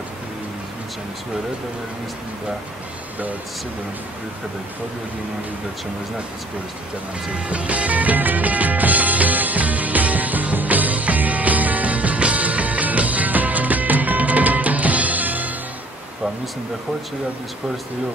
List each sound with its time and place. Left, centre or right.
7.3 s music: right